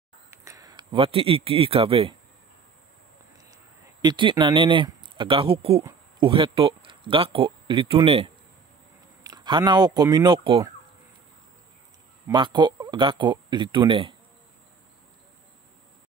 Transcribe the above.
Vati iki ika ve. Iti'na nene gahuku uheto gako litune. Hanaoko minoko mako gako litune.